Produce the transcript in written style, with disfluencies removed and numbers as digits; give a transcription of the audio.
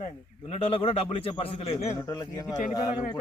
దున్నేటోళ్ళకు కూడా డబ్బులు ఇచ్చే పరిస్థితి లేదు.